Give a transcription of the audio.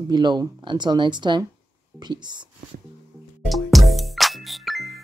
Below. Until next time, peace.